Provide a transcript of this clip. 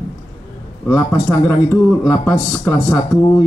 Lapas Tangerang itu lapas kelas 1.